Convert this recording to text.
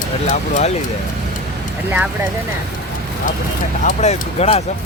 એટલે આપણું હાલી જાય. એટલે આપણે છે ને આપણે ઘણા.